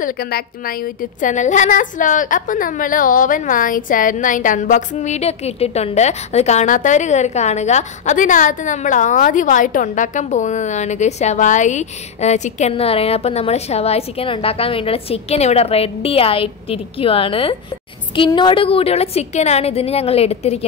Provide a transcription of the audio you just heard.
Welcome back to my YouTube channel Hana's vlog. അപ്പോൾ നമ്മൾ oven വാങ്ങിച്ചായിരുന്നു. അതിന്റെ അൺബോക്സിങ് വീഡിയോ ഒക്കെ ഇട്ടിട്ടുണ്ട്, അത് കാണാത്തവർ കയറി കാണുക. അതിനകത്ത് നമ്മൾ ആദ്യമായിട്ട് ഉണ്ടാക്കാൻ പോകുന്നതാണ് ഷവായി ചിക്കൻ എന്ന് പറയുന്നത്. അപ്പം നമ്മൾ ഷവായി ചിക്കൻ ഉണ്ടാക്കാൻ വേണ്ടിയുള്ള ചിക്കൻ ഇവിടെ റെഡി ആയിട്ടിരിക്കുവാണ്. സ്കിന്നോട് കൂടിയുള്ള ചിക്കനാണ് ഇതിന് ഞങ്ങൾ എടുത്തിരിക്കുന്നത്.